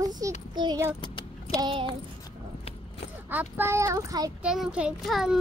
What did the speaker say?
시끄럽게 했어. 아빠랑 갈 때는 괜찮.